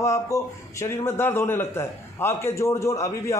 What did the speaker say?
आपको शरीर में दर्द होने लगता है, आपके जोड़ जोड़ अभी भी।